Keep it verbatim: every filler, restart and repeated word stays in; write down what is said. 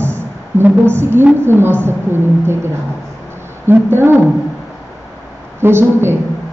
Não conseguimos a nossa cura integral. Então, vejam bem,